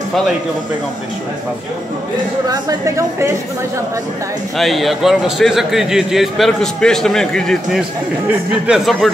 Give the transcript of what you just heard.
Fala aí que eu vou pegar um peixe hoje, fala. O Juruá vai pegar um peixe para nós jantar de tarde. Aí, agora vocês acreditem, eu espero que os peixes também acreditem nisso. Me dê essa oportunidade.